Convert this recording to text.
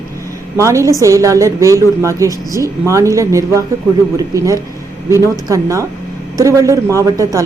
மாநில செயலாளர் வேலூர் மகேஷ்ஜி, மாநில நிர்வாக குழு உறுப்பினர் வினோத் கண்ணா, திருவள்ளூர் மாவட்ட